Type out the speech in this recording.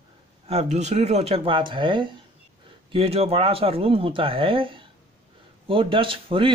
अब दूसरी रोचक बात है कि ये जो बड़ा सा रूम होता है वो डस्ट फ्री।